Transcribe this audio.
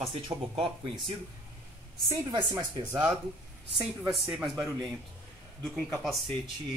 Capacete Robocop conhecido, sempre vai ser mais pesado, sempre vai ser mais barulhento do que um capacete